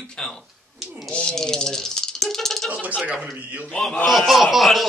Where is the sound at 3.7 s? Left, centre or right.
Centre.